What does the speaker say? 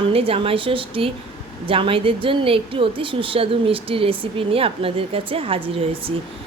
সামনে জামাই ষষ্ঠী, জামাইদের জন্য একটি অতি সুস্বাদু মিষ্টির রেসিপি নিয়ে আপনাদের কাছে হাজির হয়েছি।